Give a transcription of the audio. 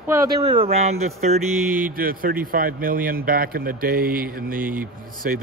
Well, they were around the 30 to 35 million back in the day in the, say,